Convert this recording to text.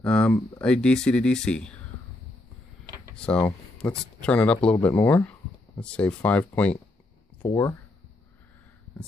a DC to DC. So let's turn it up a little bit more. Let's say 5.4. Let's